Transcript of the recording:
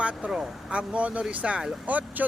4, Angono Rizal. 8.